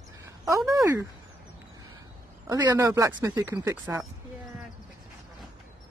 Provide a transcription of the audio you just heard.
Oh no! I think I know a blacksmith who can fix that. Yeah, I can fix it.